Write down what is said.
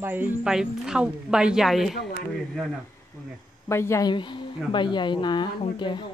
ใบเท่าใบใหญ่ ใบใหญ่ ใบใหญ่หนาของแก